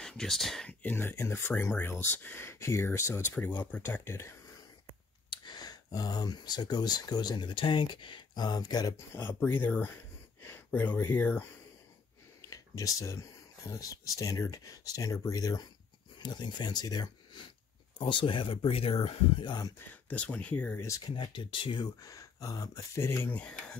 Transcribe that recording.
just in the frame rails here, so it's pretty well protected. So it goes into the tank. I've got a breather right over here, just a standard breather, nothing fancy there. Also have a breather. This one here is connected to a fitting.